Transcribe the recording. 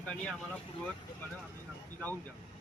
ठिकाणी आम्हाला पूर्ववत दुकानं आम्ही आमची लावून द्यावी.